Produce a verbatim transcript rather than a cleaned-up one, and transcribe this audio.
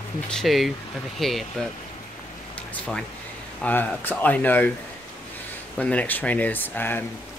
From two over here, but that's fine. Uh, 'cause I know when the next train is. Um,